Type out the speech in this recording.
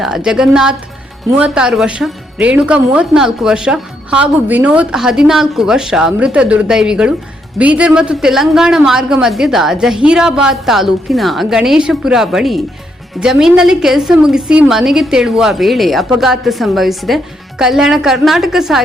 ಜಗನ್ನಾಥ್ 36 ವರ್ಷ, ರೇಣುಕಾ 34 ವರ್ಷ ಹಾಗೂ ವಿನೋದ್ 14 ವರ್ಷ ಮೃತ ದುರ್ದೈವಿಗಳು. ಬೀದರ್ ಮತ್ತು ತೆಲಂಗಾಣ ಮಾರ್ಗ ಮಧ್ಯದ ಜಹೀರಾಬಾದ್ ತಾಲೂಕಿನ ಗಣೇಶಪುರ ಬಳಿ ಜಮೀನಿನಲ್ಲಿ ಕೆಲಸ ಮುಗಿಸಿ ಮನೆಗೆ ತೆರಳುವ ವೇಳೆ ಅಪಘಾತ ಸಂಭವಿಸಿದೆ. ಕಲ್ಯಾಣ ಕರ್ನಾಟಕ.